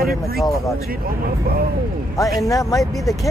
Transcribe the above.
In the call about you. On my phone. And that might be the case.